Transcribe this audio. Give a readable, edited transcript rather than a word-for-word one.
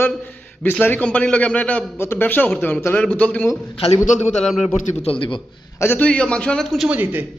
বিসলারি কোম্পানির লগে আমরা একটা ব্যবসাও করতে পারবো। তাহলে বোতল দিব, খালি বোতল দিব, তাহলে আমরা ভর্তি বোতল দিব। আচ্ছা, তুই মাংস আনাত কোন সময় যেতে?